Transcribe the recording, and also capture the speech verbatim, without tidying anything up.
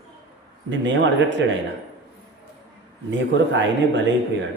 నిన్నేం అడగట్లేడు ఆయన, నీ కొరకు ఆయనే బలైపోయాడు.